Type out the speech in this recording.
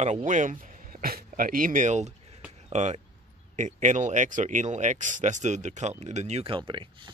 On a whim, I emailed Enelx or Enelx, that's the company, the new company.